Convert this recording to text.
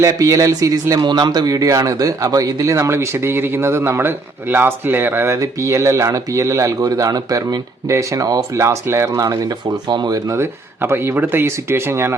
PLL സീരീസിലെ മൂന്നാമത്തെ video ആണിത്. അപ്പോൾ ഇതിൽ നമ്മൾ വിശദീകരിക്കുന്നത് നമ്മൾ ലാസ്റ്റ് ലെയർ, അതായത് PLL ആണ്. PLL algorithm ആണ്. Permutation of last layer എന്നാണ് ഇതിന്റെ ഫുൾ ഫോം വരുന്നത്. അപ്പോൾ ഇവിടുത്തെ ഈ സിറ്റുവേഷൻ ഞാൻ